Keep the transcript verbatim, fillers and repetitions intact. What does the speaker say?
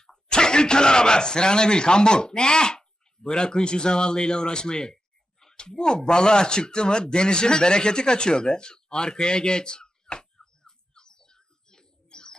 Çekil kenara be! Sıranı bil kambur. Ne? Bırakın şu zavallıyla uğraşmayı. Bu balığa çıktı mı denizin bereketi kaçıyor be. Arkaya geç.